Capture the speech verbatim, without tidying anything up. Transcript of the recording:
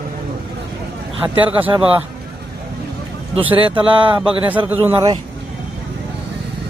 हत्यार कसा आहे बघा. दुसऱ्या त्याला बघण्यासारखंच होणार आहे.